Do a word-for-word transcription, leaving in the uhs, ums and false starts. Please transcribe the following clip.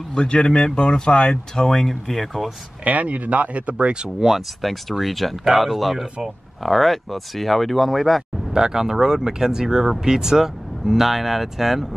Legitimate, bona fide towing vehicles. And you did not hit the brakes once, thanks to Regen. That Gotta love beautiful. it. All right, let's see how we do on the way back. Back on the road, McKenzie River Pizza, nine out of ten.